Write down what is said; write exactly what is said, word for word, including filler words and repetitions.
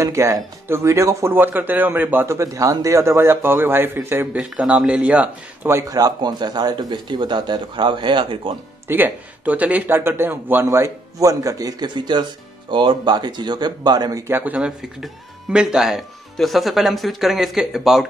क्या है। तो वीडियो को फुल वॉच करते रहो, मेरी बातों पे ध्यान दे, अदरवाइज आप कहोगे भाई फिर से बेस्ट का नाम ले लिया, तो भाई खराब कौन सा है, सारे तो बेस्ट ही बताता है, तो खराब है आखिर कौन। ठीक है, तो चलिए स्टार्ट करते हैं one by one करके इसके फीचर्स और बाकी चीज़ों के बारे में कि क्या कुछ हमें फिक्स्ड मिलता है। तो सबसे पहले हम स्विच करेंगे इसके अबाउट।